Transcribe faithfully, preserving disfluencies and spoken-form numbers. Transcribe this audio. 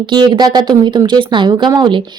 की एकदा का तुम्ही तुमचे स्नायू गमावले.